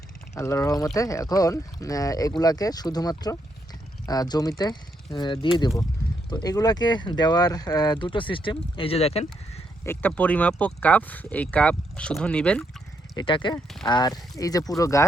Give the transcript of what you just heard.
আল্লাহর রহমতে। এখন এগুলাকে শুধুমাত্র জমিতে দিয়ে দেব। তো এগুলাকে দেওয়ার দুটো সিস্টেম। এই যে দেখেন, একটা পরিমাপক কাপ, এই কাপ শুধু নেবেন এটাকে, আর এই যে পুরো গাছ।